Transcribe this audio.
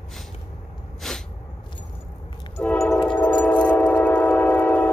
(no speech)